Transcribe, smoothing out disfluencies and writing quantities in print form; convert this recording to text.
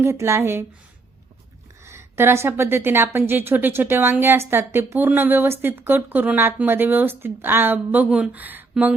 घेतला आहे. तर अशा पद्धतीने आपण जे छोटे छोटे वांगे असतात ते पूर्ण व्यवस्थित कट करून आतमध्ये व्यवस्थित बघून मग.